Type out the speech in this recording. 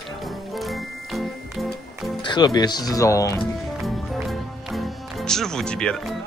特别是这种知府级别的。